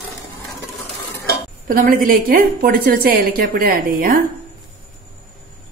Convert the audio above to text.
അപ്പൊ നമ്മളിതിലേക്ക് പൊടിച്ചു വെച്ച ഏലക്കാപ്പൊടി ആഡ് ചെയ്യാം.